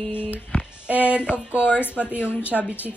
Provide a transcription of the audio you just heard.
And of course, pati yung Chubby Cheeks.